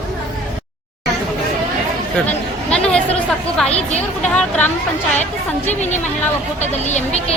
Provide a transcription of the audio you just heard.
ನನ್ನ ಹೆಸರು ಸಕ್ಕುಬಾಯಿ. ದೇವರಗುಡ್ಡಹಾಳ್ ಗ್ರಾಮ ಪಂಚಾಯತ್ ಸಂಜೀವಿನಿ ಮಹಿಳಾ ಒಕ್ಕೂಟದಲ್ಲಿ MBK.